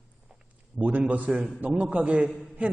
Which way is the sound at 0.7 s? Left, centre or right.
Right.